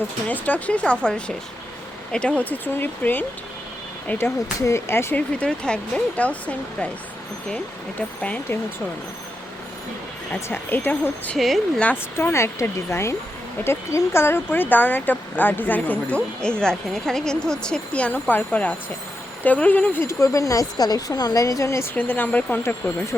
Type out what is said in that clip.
মানে স্টক শেষ, অফার শেষ। এটা হচ্ছে চুনরি প্রিন্ট, এটা হচ্ছে অ্যাশের ভিতরে থাকবে, এটাও সেম প্রাইস। ওকে, এটা প্যান্ট, এ হচ্ছে ওড়না। আচ্ছা, এটা হচ্ছে লাস্টন একটা ডিজাইন, এটা ক্রিম কালার উপরে দারুণ একটা ডিজাইন কিন্তু। এই যে দেখেন, এখানে কিন্তু হচ্ছে পিয়ানো পার করা আছে। তো এগুলোর জন্য ভিজিট করবেন নাইস কালেকশন। অনলাইনের জন্য স্ক্রিনের নাম্বার কন্ট্যাক্ট করবেন।